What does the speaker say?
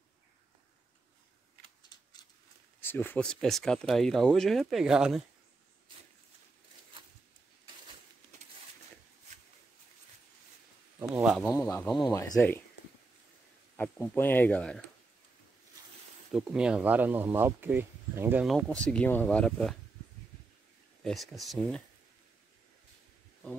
Se eu fosse pescar traíra hoje, eu ia pegar, né? Vamos lá, vamos lá, vamos mais aí. Acompanha aí, galera. Tô com minha vara normal, porque ainda não consegui uma vara pra pesca assim, né? Vamos.